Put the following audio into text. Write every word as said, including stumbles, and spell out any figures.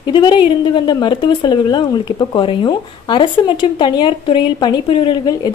இதுவரை இருந்து வந்த மருத்துவ செலவுகள்லாம் உங்களுக்கு இப்போ குறையும். அரசு மற்றும் தனியார் துறையில் பணிபுரிபவர்கள்.